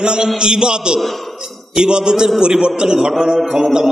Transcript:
নাম ইবাদত। ইবাদতের পরিবর্তন ঘটানোর ক্ষমতা।